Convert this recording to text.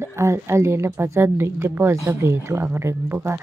A lehlamah chuan nuih te pawh a za ve duh ang reng bawk a.